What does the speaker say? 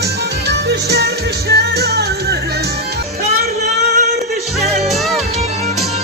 Düşer düşer ağlarım, karlar düşer.